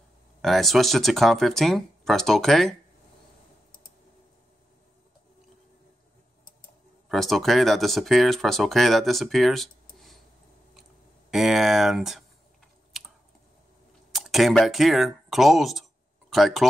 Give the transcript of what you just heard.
And I switched it to COM15, pressed OK. Pressed OK, that disappears. Press OK, that disappears. And came back here, closed. I